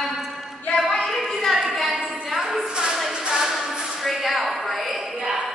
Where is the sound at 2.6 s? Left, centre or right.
Centre.